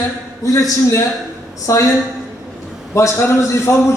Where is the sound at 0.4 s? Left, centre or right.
Left.